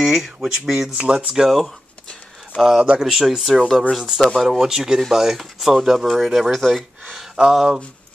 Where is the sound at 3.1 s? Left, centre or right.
Centre.